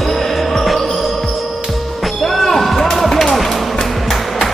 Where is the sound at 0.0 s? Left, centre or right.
Centre.